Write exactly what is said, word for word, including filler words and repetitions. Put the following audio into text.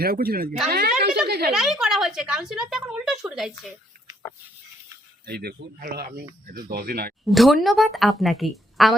ঘেরাও করেছিলেন আজকে? কাউন্সিলরকে তো ঘেরাই করা হয়েছে, কাউন্সিলর তো এখন উল্টো সুর গাইছে। এই দেখুন, এটা দশ দিন আগে। ধন্যবাদ আপনাকে।